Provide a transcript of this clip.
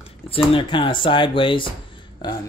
It's in there kind of sideways.